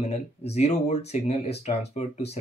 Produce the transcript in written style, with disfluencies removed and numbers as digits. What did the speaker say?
0 volt signal is transferred to